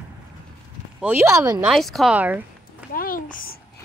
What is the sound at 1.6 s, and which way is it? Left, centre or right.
Speech, centre.